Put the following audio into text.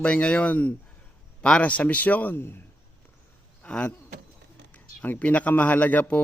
Ngayon para sa misyon. At ang pinakamahalaga po.